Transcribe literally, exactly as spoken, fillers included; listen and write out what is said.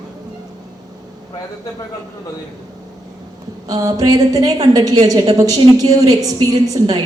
പ്രേതത്തെ ഇപ്പൊ കണ്ടിട്ടുണ്ടോ നേരിട്ട്? ആ, പ്രേതത്തിനെ കണ്ടിട്ടില്ല ചേട്ടാ, പക്ഷെ എനിക്ക് ഒരു എക്സ്പീരിയൻസ് ഉണ്ടായി.